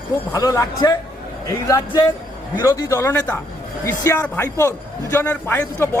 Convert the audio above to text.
খুব ভালো লাগছে। এই রাজ্যের বিরোধী দলনেতা পিসিআর ভাইপোর দুজনের পায়ে দুটো বড়।